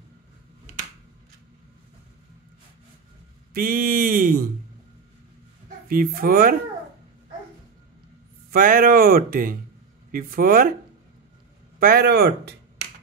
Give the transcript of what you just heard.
P, P for parrot, P for parrot.